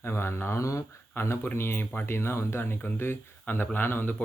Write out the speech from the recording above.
நானும் அன்னபூர்ணி பாட்டியும் தான் வந்து அன்றைக்கி வந்து அந்த பிளானை வந்து.